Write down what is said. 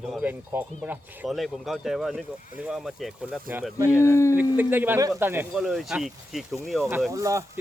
แบ่งคอขึ้นมานะ ตอนแรกผมเข้าใจว่านึกว่าเอามาแจกคนละถุงแบบนี้นะ เล็กๆบ้านตอนนี้ ผมก็เลยฉีกถุงนี้ออกเลย อ๋อเหรอ